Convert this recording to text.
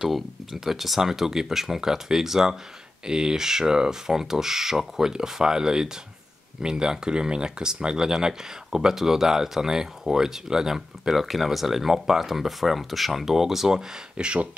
Hogyha számítógépes munkát végzel, és fontosak, hogy a fájlaid minden körülmények közt meglegyenek, akkor be tudod állítani, hogy legyen, például kinevezel egy mappát, amiben folyamatosan dolgozol, és ott.